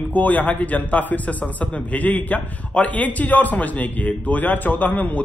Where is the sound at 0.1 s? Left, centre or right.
Left.